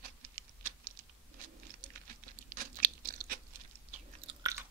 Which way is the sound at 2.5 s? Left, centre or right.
Right.